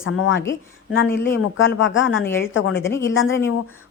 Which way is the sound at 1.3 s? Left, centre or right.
Left.